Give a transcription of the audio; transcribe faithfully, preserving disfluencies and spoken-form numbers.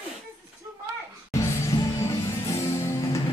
This is too much.